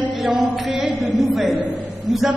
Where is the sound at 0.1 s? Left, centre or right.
Centre.